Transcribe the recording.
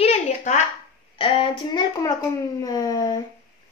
إلى اللقاء. نتمنى لكم راكم.